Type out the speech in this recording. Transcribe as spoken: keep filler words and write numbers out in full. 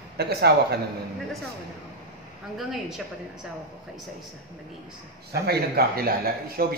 Nag-asawa ka na nun? Nag-asawa na ako. Hanggang ngayon, siya pa rin asawa ko, kaisa-isa, nag-iisa. Saan kayo nagkakilala? Showbiz.